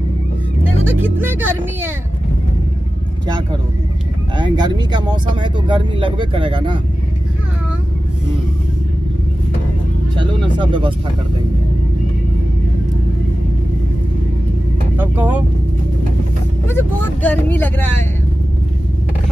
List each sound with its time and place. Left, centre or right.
0.8 s speech: centre
4.4 s speech: centre
10.1 s a sound: centre
15.0 s speech: centre
16.6 s speech: centre